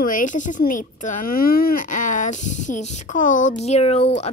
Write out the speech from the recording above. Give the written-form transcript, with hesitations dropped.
Anyways, this is Nathan, as he's called 0.